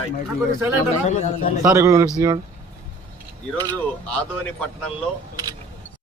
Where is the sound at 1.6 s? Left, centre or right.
Centre.